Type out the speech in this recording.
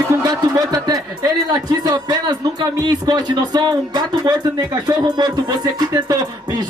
Com gato morto até ele latir, só apenas nunca me escote. Não sou um gato morto nem cachorro morto, você que tentou me.